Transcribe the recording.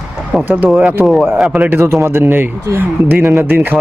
ও, তাহলে তো এত অ্যাপালিটি তো তোমাদের নেই। জি হ্যাঁ। দিন এনে দিন খাওয়া।